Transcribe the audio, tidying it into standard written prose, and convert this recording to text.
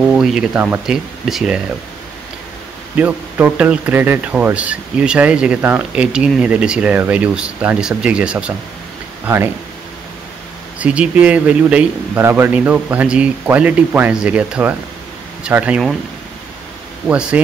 اهو هي جيڪي توهان مٿي ڏسي رهيا آهيو. ٻيو total credit hours, اهو ڇا آهي جيڪي توهان 18 هتي ڏسي رهيا آهيو ويليوز توهان جي سبجيڪٽ جي حساب سان. هاڻي CGPA value ڏئي برابر ڏيندو پنهنجي ڪوالٽي پوائنٽس جيڪي اٿو ڇا ٺاهيون اها سيم.